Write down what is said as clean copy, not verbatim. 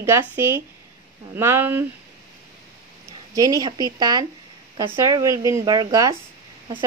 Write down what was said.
Gasi, Ma'am Jenny Hapitan, ka Sir Wilvin Vargas, ka Sir